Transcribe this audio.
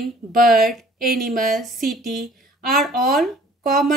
Bird, animal, city are all common.